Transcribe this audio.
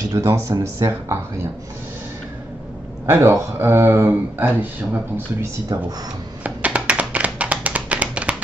Dedans, ça ne sert à rien. Alors, allez, on va prendre celui-ci, tarot.